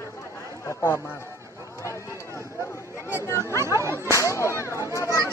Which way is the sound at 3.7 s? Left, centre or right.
Right.